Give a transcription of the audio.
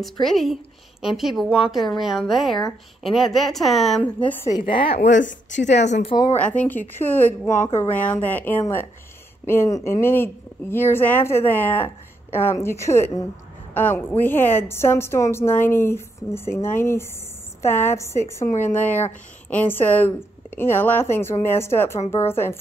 It's pretty, and people walking around there. And at that time, let's see, that was 2004. I think you could walk around that inlet. In many years after that, you couldn't. We had some storms 90, let's see, 95, 6, somewhere in there. And so, you know, a lot of things were messed up from Bertha and